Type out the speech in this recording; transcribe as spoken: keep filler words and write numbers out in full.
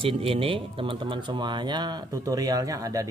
Ini teman-teman semuanya, tutorialnya ada di